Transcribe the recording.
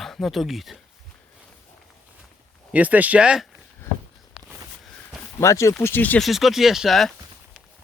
No to git. Jesteście? Macie, puściliście wszystko czy jeszcze?